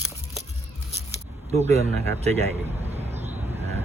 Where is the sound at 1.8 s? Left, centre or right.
Centre.